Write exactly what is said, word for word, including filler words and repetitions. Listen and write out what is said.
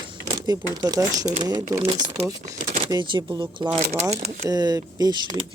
Ve burada da şöyle Domestos ve Cebuluklar var. Ee, beşli.